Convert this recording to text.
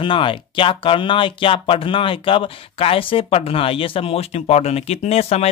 है, क्या करना है, क्या पढ़ना है, कब कैसे पढ़ना है, ये सब मोस्ट इंपॉर्टेंट है। कितने समय।